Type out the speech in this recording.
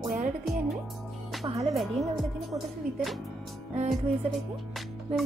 ඔයාලට තියෙන්නේ පහළ වැඩියෙන් ඇවිල්ලා තියෙන කොටස විතර ට්වීසර් එකෙන් මේ.